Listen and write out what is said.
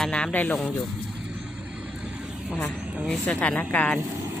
น้ำได้ลงอยู่ นะคะตรงนี้สถานการณ์